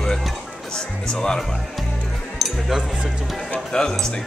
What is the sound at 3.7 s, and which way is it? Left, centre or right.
Speech, centre.